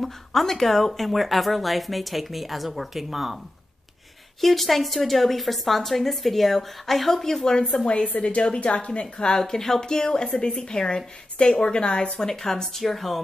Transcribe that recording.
On the go, and wherever life may take me as a working mom. Huge thanks to Adobe for sponsoring this video. I hope you've learned some ways that Adobe Document Cloud can help you as a busy parent stay organized when it comes to your home.